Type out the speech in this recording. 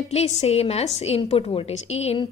Same as input voltage. ഈ.